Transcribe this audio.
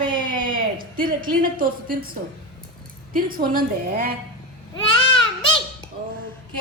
ಕ್ಲೀನಾಗಿ ತೋರಿಸು, ತಿರುಗಿಸು, ತಿರುಗಿಸು ಒಂದೊಂದೇ. Rabbit. Okay.